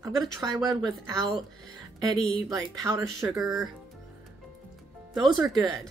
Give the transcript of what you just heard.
I'm gonna try one without any like powdered sugar. Those are good.